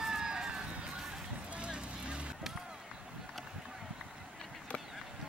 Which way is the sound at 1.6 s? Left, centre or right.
Right.